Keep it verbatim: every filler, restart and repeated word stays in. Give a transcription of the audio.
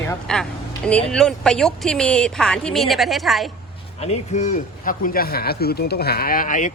ครับ อ่ะ อันนี้รุ่นประยุกต์ที่มีผ่านที่มีในประเทศไทย อันนี้คือถ้าคุณจะหาคือต้องต้องหา R X.